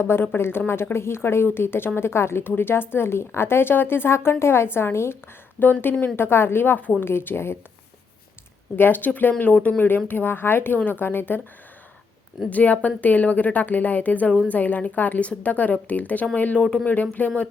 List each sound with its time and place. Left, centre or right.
0.0 s a woman's voice: left
8.7 s a woman's voice: left
12.5 s speech: left